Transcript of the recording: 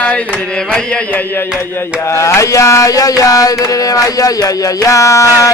Ay, ay, ay, ay, ay, ay, ay, ay, ay, ay, ay, ay, ay, ay.